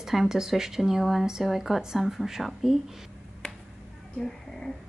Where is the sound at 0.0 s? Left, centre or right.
Centre.